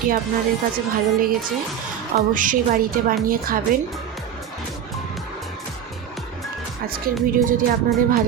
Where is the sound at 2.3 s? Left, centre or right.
Right.